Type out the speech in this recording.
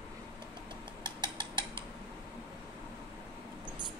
(no speech)